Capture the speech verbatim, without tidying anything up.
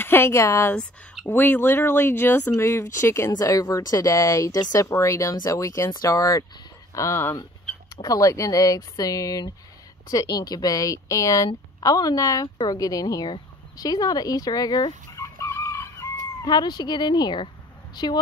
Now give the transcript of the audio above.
Hey guys, we literally just moved chickens over today to separate them so we can start um, collecting eggs soon to incubate. And I want to know, girl, get in here. She's not an Easter egger. How does she get in here? She was.